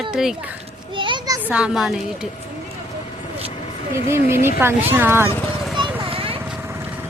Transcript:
Electric సామాను ఇటు. ఇది mini function hall.